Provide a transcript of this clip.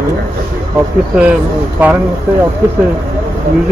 और किस कारण से और किस।